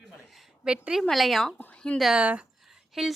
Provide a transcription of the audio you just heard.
வெற்றி மலையா இந்த ஹில்.